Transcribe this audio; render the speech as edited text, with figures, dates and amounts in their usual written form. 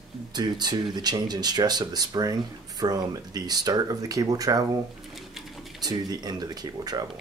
due to the change in stress of the spring from the start of the cable travel to the end of the cable travel.